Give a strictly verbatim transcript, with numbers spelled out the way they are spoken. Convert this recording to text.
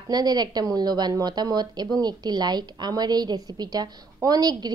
আপনাদের একটা মূল্যবান মতামত এবং একটি লাইক আমার এই রেসিপিটা অনেক।